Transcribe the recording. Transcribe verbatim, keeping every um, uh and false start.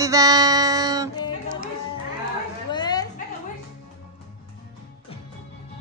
Viva.